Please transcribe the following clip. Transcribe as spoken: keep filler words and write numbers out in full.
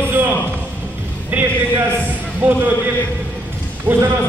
Jūsų driftingas būtų tik uždaros.